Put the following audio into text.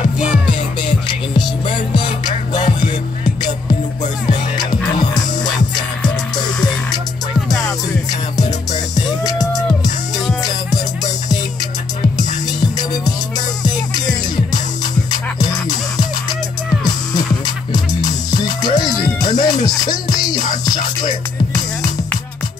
You bad, bad, and it's your birthday. Go ahead, up in the worst way. Come on, one time for the birthday, two time for the birthday, three time for the birthday. It's your birthday, it's your birthday, yeah. Hey. She crazy. Her name is Cindy Hot Chocolate.